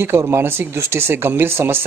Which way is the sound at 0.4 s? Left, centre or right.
Right.